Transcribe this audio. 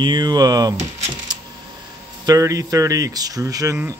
New 30-30 extrusion.